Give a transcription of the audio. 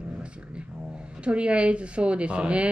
ますよね。とりあえずそうですね。